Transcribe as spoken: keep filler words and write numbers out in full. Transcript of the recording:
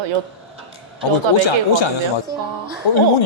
여, 여자 아, 옷이, 매개일 것 옷이 아니어서 같은데요? 맞. 어, 일본이.